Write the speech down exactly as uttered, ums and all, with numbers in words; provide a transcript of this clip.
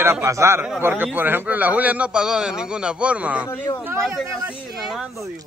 A pasar, porque por ejemplo la Julia no pasó de ninguna forma. No, dijo, pasen así, nadando, dijo.